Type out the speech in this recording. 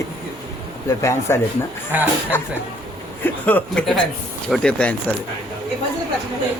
आपले फॅन्स आलेत ना? छोटे फॅन्स. छोटे फॅन्स आले.